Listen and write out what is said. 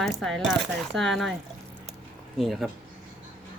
สายลาบสายซ่าหน่อย นี่นะครับ